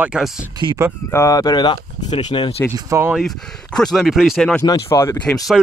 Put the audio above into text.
Like as keeper, but anyway, that finished in 1985. Chris will then be pleased here, 1995, it became